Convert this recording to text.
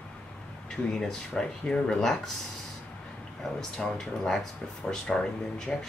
2 units right here, relax. I always tell them to relax before starting the injection.